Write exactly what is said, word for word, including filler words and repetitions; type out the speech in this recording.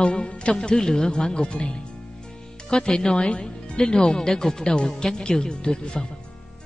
Trong thứ lửa hỏa ngục này, có thể nói linh hồn đã gục đầu chán chường tuyệt vọng.